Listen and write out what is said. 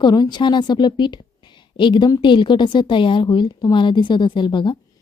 करून छान असं आपलं पीठ एकदम तेलकट असं तयार होईल, तुम्हाला दिसत असेल बघा.